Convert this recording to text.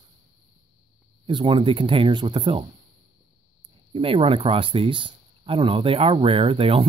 Is one of the containers with the film. You may run across these. I don't know. They are rare. They only